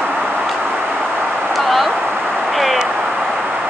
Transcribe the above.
Hello? Hey.